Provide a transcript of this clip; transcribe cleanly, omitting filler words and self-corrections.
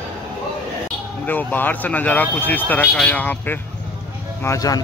देखो बाहर से नज़ारा कुछ इस तरह का है यहाँ पे माँ जानकी।